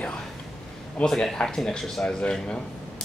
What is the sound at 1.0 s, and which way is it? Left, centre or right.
Speech, centre.